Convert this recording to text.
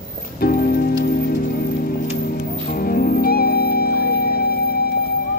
(no speech)